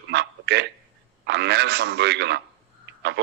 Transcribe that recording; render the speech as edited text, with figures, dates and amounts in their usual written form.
Okay, അങ്ങനെ സംഭവിക്കുന്ന. അപ്പോ.